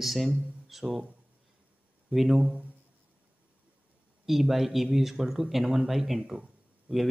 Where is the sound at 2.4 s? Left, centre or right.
Centre.